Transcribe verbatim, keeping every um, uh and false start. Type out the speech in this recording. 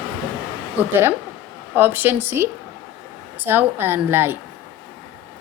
ഉത്തരം option C ചൗ an Lai.